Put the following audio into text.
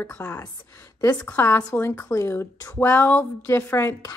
Class. This class will include 12 different